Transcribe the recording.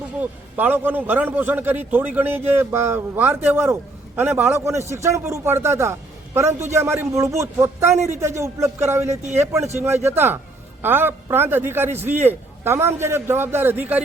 બાળકોનું ભરણ પોષણ કરી થોડી ઘણી જે વાર તહેવારો અને બાળકોને શિક્ષણ પૂરું પાડતા હતા, પરંતુ જે અમારી મૂળભૂત પોતાની રીતે જે ઉપલબ્ધ કરાવેલી હતી એ પણ છીનવાઈ જતા આ પ્રાંત અધિકારીશ્રીએ તમામ જેને જવાબદાર અધિકારી.